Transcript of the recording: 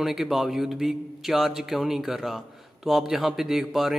होने के बावजूद भी चार्ज क्यों नहीं कर रहा। तो आप यहाँ पे देख पा रहे